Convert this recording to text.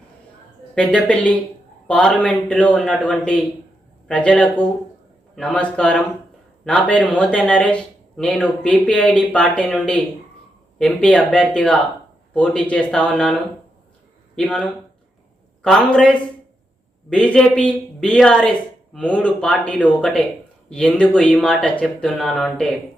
పెద్దపల్లి పార్లమెంటులో ఉన్నటువంటి ప్రజలకు నమస్కారం. నా పేరు మోతే నరేష్. నేను పీపీఐడి పార్టీ నుండి ఎంపీ అభ్యర్థిగా పోటీ చేస్తూ ఉన్నాను. మనం కాంగ్రెస్, బీజేపీ, బీఆర్ఎస్ మూడు పార్టీలు ఒకటే. ఎందుకు ఈ మాట చెప్తున్నాను అంటే,